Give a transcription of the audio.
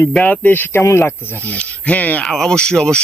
বেড়াতে এসে কেমন লাগতেছে আপনার? হ্যাঁ, অবশ্যই অবশ্যই।